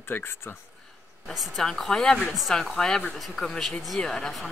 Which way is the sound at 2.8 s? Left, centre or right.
Centre.